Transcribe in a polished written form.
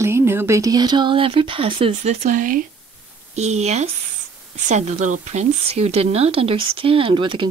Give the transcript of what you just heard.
Nobody at all ever passes this way. Yes, said the little prince, who did not understand what the